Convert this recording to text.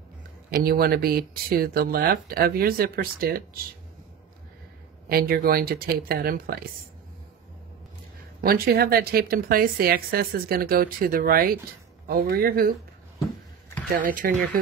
And you want to be to the left of your zipper stitch, and you're going to tape that in place. Once you have that taped in place, the excess is going to go to the right over your hoop. Gently turn your hoop.